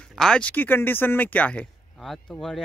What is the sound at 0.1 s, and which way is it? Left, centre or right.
Speech, centre.